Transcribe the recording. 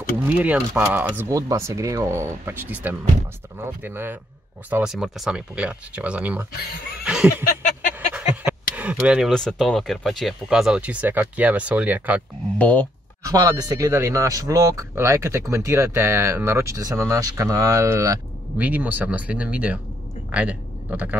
Umirjen pa zgodba se gre o pač tistem astronavti, ne. Ostalo si morate sami pogledati, če vas zanima. Meni je bilo svetovno, ker pač je pokazalo čisto vse, kak je vesolje, kak bo. Hvala, da ste gledali naš vlog. Lajkajte, komentirajte, naročite se na naš kanal. Vidimo se v naslednjem videu. Ajde, do takrat.